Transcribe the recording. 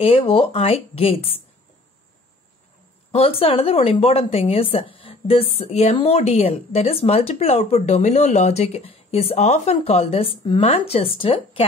AOI gates. Also, another one important thing is this MODL, that is multiple output domino logic, is often called as Manchester